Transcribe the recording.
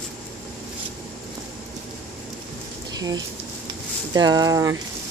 Okay, the